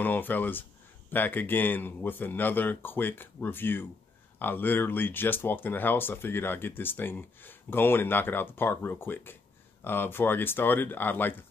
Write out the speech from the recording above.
On, fellas? Back again with another quick review. I literally just walked in the house. I figured I'd get this thing going and knock it out the park real quick. Before I get started, I'd like to